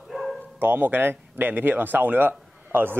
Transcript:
Có một cái đèn tín hiệu đằng sau nữa. Ở dưới.